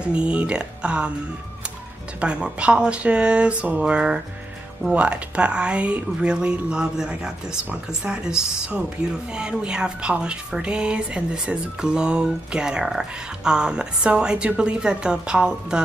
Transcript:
Need to buy more polishes or what, but I really love that I got this one because that is so beautiful. And we have Polished for Days, and this is Glow Getter. So I do believe that the